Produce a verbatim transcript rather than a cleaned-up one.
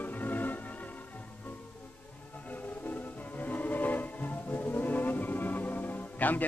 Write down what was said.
Cambia.